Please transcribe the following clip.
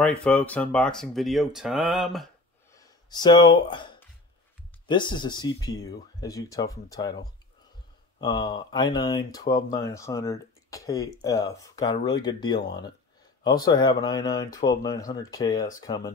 All right, folks, unboxing video time. So this is a CPU, as you can tell from the title. i9 12900KF. Got a really good deal on it. I also have an i9 12900KS coming.